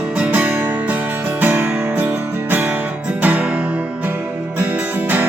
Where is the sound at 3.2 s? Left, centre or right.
Right.